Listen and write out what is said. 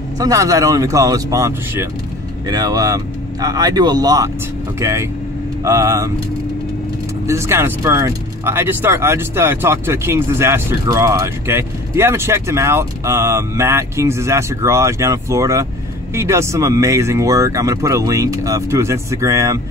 Sometimes I don't even call it a sponsorship. You know, I do a lot, okay? This is kind of spurned. I just talked to King's Disaster Garage, okay? If you haven't checked him out, Matt, King's Disaster Garage down in Florida, he does some amazing work. I'm gonna put a link to his Instagram.